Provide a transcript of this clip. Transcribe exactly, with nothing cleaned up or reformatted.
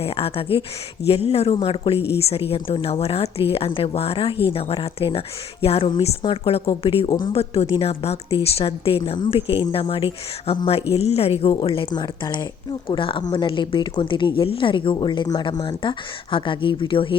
ಹಾಗಾಗಿ ಎಲ್ಲರೂ ಮಾಡ್ಕೊಳ್ಳಿ. ಈ ಸರಿ ಅಂತೂ ನವರಾತ್ರಿ ಅಂದರೆ ವಾರಾಹಿ ನವರಾತ್ರಿನ ಯಾರು ಮಿಸ್ ಮಾಡ್ಕೊಳಕ್ಕೆ ಹೋಗ್ಬಿಡಿ. ಒಂಬತ್ತು ದಿನ ಭಕ್ತಿ, ಶ್ರದ್ಧೆ, ನಂಬಿಕೆಯಿಂದ ಮಾಡಿ. ಅಮ್ಮ ಎಲ್ಲರಿಗೂ ಒಳ್ಳೇದು ಮಾಡ್ತಾಳೆ. ನಾನು ಕೂಡ ಅಮ್ಮನಲ್ಲಿ ಬೇಡ್ಕೊತೀನಿ, ಎಲ್ಲರಿಗೂ ಒಳ್ಳೇದು ಮಾಡಮ್ಮ ಅಂತ. ಹಾಗಾಗಿ ವಿಡಿಯೋ.